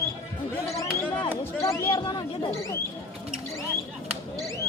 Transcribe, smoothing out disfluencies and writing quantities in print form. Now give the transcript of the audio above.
Extra player ನಾನು ಗೆದ್ದ.